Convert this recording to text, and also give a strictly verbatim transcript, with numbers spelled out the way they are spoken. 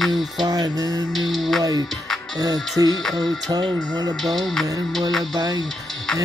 New fight in a new way. T O tone, what a bone, man, what a bang.